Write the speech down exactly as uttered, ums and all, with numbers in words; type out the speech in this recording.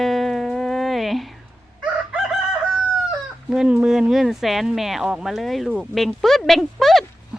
ย เงินหมื่นเงินแสนแม่ออกมาเลยลูก เบ่งปืดเบ่งปืด